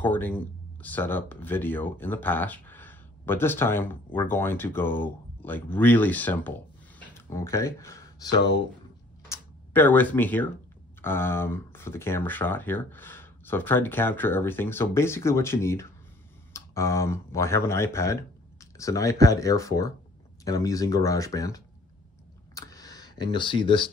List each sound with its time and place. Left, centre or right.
0.0 s speech: centre
7.0 s a sound: centre
9.3 s speech: centre
22.5 s camera: centre